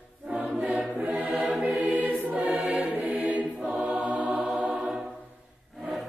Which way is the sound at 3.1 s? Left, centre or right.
Right.